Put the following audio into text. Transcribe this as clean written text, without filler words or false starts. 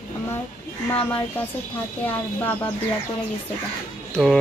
আমার মামার কাছে থাকে, আর বাবা বিয়া করে গেছে গা। তো।